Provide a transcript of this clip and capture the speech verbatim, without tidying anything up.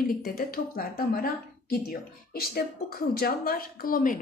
Birlikte de toplar damara gidiyor. İşte bu kılcallar glomerulus.